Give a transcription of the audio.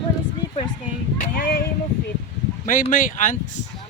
Slippers kay mayaya imo feet. May ants.